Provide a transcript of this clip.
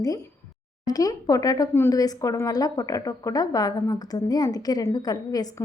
అలాగే పొటాటోకి ముందు వేసుకోవడం వల్ల పొటాటో కూడా బాగా మగ్గుతుంది. అందుకే రెండు కలిపి వేసుకుంటాను.